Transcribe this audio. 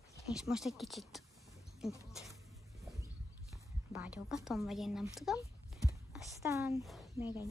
És most egy kicsit itt bágyolgatom, vagy én nem tudom. Aztán még egy.